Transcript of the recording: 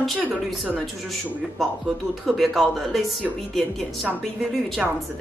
这个绿色呢，就是属于饱和度特别高的，类似有一点点像 BV 绿这样子的。